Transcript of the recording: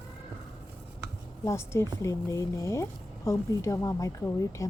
Plastic film လေးနဲ့ဖုံးပြီးတော့မှ microwave ထဲ။